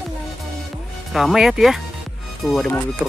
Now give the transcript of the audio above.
Ramai ya, Ti ya. Tuh ada mobil truk.